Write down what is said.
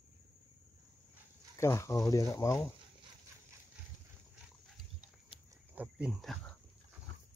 Oke lah, kalau dia nggak mau, kita pindah.